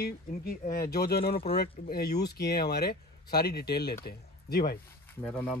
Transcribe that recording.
इनकी जो जो इन्होंने प्रोडक्ट यूज़ किए हैं हमारे, सारी डिटेल लेते हैं। जी भाई। मेरा नाम।